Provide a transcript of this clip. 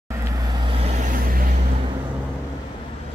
(no speech)